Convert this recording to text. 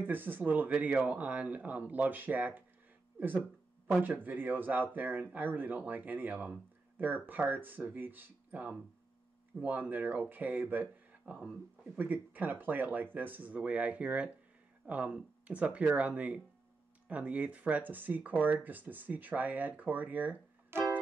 This is a little video on Love Shack. There's a bunch of videos out there, and I really don't like any of them. There are parts of each one that are okay, but if we could kind of play it like this is the way I hear it. It's up here on the 8th fret, the C chord, just the C triad chord here.